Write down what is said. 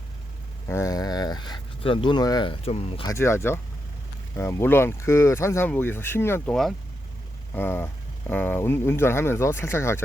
그런 눈을 좀 가져야죠. 물론 그 산삼복에서 10년 동안 운전하면서 살짝 살짝.